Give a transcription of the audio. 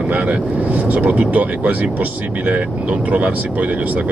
Soprattutto è quasi impossibile non trovarsi poi degli ostacoli.